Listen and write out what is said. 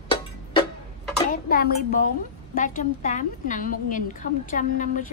F34 380, nặng 1050.